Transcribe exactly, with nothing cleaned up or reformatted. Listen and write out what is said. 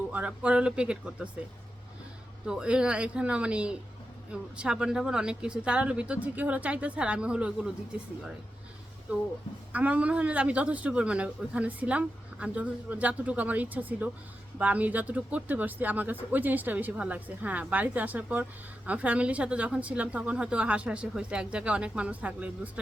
ওরা পরে হলো প্যাকেট করতেছে। তো এখানে মানে সাবান টাবান অনেক কিছু তারা হলো ভিতর থেকে হলো চাইতেছে, আর আমি হলো ওইগুলো দিতেছি ওরে। তো আমার মনে হয় না যে আমি যথেষ্ট পরিমাণে ওইখানে ছিলাম, আমি যথেষ্ট যতটুকু আমার ইচ্ছা ছিল বা আমি যতটুকু করতে পারছি, আমার কাছে ওই জিনিসটা বেশি ভালো লাগছে। হ্যাঁ, বাড়িতে আসার পর আমার ফ্যামিলির সাথে যখন ছিলাম তখন হয়তো হাসাহাসি হয়েছে, এক জায়গায় অনেক মানুষ থাকলে দুষ্টামি।